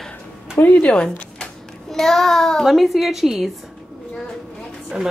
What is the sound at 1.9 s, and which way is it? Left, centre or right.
Speech, centre.